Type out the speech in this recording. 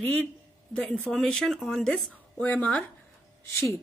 Read the information on this OMR sheet.